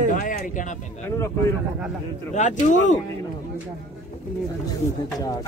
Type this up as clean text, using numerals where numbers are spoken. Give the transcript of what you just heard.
10,000 ही कहना पैंदा। राजू।